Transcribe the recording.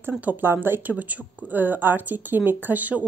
Toplamda 2,5 artı 2 yemek kaşığı.